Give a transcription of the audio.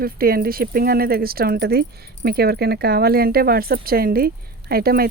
50 అండి. షిప్పింగ్ అనేది ఎక్స్ట్రా ఉంటుంది. మీకు ఎవరికైనా కావాలి అంటే వాట్సాప్ చేయండి. ఐటమ్ అయితే.